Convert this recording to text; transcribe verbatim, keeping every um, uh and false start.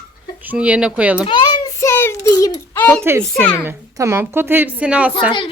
Şunu yerine koyalım. En sevdiğim Kot elbiseni mi? Tamam, kot elbiseni al sen.